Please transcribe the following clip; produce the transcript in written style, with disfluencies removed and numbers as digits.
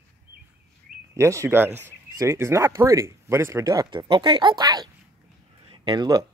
Yes, you guys. See, it's not pretty, but it's productive. Okay, okay. And look.